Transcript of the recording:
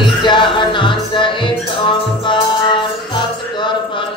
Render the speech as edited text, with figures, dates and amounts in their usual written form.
تیجا آنند۔ اک اونکار ستگر۔